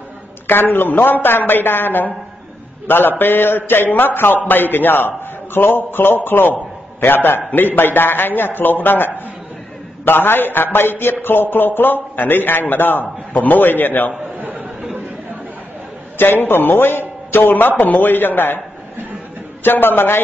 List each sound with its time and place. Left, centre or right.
0.5 s a man's voice: left
16.2 s a man's voice: left
19.6 s a man's voice: left